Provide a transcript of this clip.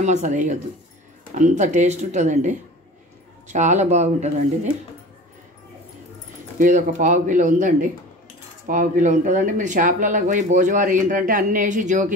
మసాలా వేయొద్దు, అంత టేస్ట్ ఉంటుందండి, చాలా బాగుంటుందండి ఇది. ఇది ఒక పావు కిలో ఉందండి, పావు కిలో ఉంటుందండి. మీరు షాప్లలో పోయి భోజవారు ఏంటంటే అన్నీ వేసి జోకి.